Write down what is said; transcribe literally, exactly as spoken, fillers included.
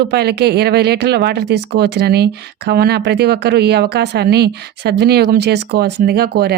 రూపాయలకే ఇరవై లీటర్ల వాటర్ తీసుకోవచ్చునని, కావున ప్రతి ఒక్కరూ ఈ అవకాశాన్ని సద్వినియోగం చేసుకోవాల్సిందిగా కోరారు.